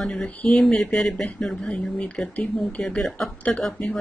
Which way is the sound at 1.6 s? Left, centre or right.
Left.